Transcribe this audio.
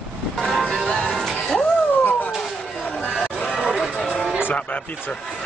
It's not bad pizza.